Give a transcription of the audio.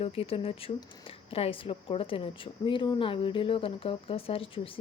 తినొచ్చు, రైస్లోకి కూడా తినొచ్చు. మీరు నా వీడియోలో కనుక ఒక్కసారి చూసి.